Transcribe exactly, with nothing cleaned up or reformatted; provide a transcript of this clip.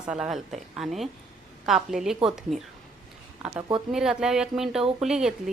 मसाला घालते आणि कापलेली कोथमीर. आता कोथमीर घातल्यावर एक मिनटं उकली घेतली.